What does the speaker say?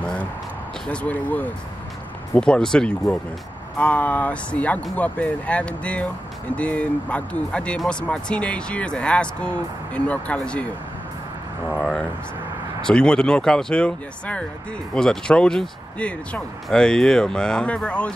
Man. That's what it was. What part of the city you grew up in? See, I grew up in Avondale, and then I did most of my teenage years in high school in North College Hill. All right. So you went to North College Hill? Yes, sir, I did. What was that, the Trojans? Yeah, the Trojans. Hey, yeah, man. I remember OG.